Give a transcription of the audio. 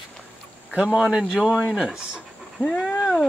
Come on and join us. Yeah.